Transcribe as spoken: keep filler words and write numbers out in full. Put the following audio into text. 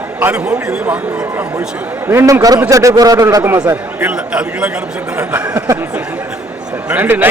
அதுபோல் இதை வாங்குவதற்கு நான் முயற்சி செய்தோம். மீண்டும் கருப்பு சட்டை போராட்டம் நடக்குமா சார்? இல்லை, அதுக்கெல்லாம் கருப்பு சட்டை வேண்டாம். நன்றி.